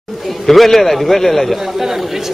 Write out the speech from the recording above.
ဒီဘက်လှည့်လိုက်ဒီဘက်လှည့်လိုက်ဗျ။